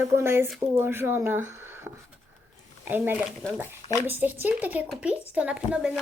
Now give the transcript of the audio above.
Jak ona jest ułożona. Ej, mega wygląda. Jakbyście chcieli takie kupić, to na pewno będą.